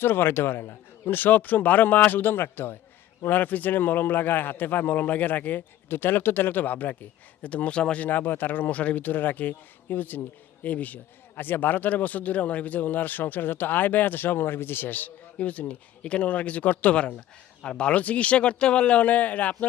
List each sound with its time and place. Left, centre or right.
0.0 s a man's voice: left
3.2 s a man's voice: left
8.0 s a man's voice: left
11.3 s a man's voice: left